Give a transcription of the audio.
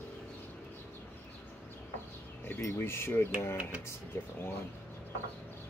Maybe we should not. It's a different one.